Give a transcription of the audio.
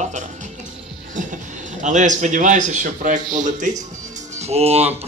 Але я сподіваюся, що проект полетить, бо.